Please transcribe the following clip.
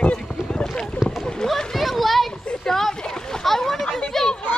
Was your leg stuck? I wanted to still.